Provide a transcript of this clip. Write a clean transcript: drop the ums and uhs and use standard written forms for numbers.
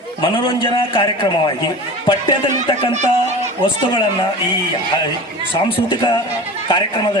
ಮನೋರಂಜನಾ ಕಾರ್ಯಕ್ರಮವಾಗಿ ಪಠ್ಯದಲ್ಲಿರ್ತಕ್ಕಂಥ ವಸ್ತುಗಳನ್ನು ಈ ಸಾಂಸ್ಕೃತಿಕ ಕಾರ್ಯಕ್ರಮದಲ್ಲಿ.